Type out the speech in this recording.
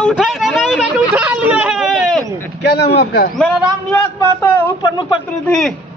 उठेगा नहीं, बाकी उठा लिए है। क्या नाम है आपका? मेरा नाम निवास महतो, उप प्रमुख प्रतिनिधि।